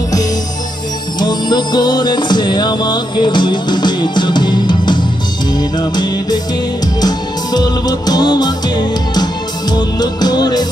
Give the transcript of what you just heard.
মন্দ করেছে আমাকে ওই দুটি চোখে, কি নামে ডেকে বলবো তোমাকে, মন্দ করে।